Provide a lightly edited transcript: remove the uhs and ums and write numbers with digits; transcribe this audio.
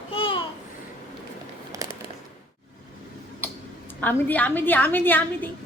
আমি দিই, আমি দিই, আমি দিই, আমি দিই।